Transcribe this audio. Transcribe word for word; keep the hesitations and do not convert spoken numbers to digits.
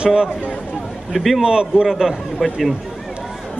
Любимого города Люботин.